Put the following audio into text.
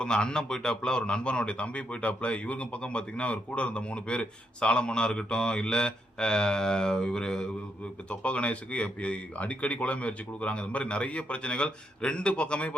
இருந்த அண்ணன் போயிட்டாப்புல, ஒரு நண்பனுடைய தம்பி போயிட்டாப்புல. இவங்க பக்கம் பார்த்தீங்கன்னா அவர் கூட இருந்த 3 பேர், சாலமனா இருக்கட்டும், இல்லை இவர் தொப்ப கணேசுக்கு அடிக்கடி கொலை முயற்சி கொடுக்குறாங்க. இந்த மாதிரி நிறைய பிரச்சனைகள் ரெண்டு பக்கமே.